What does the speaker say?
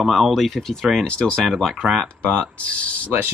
My old E53 and it still sounded like crap, but let's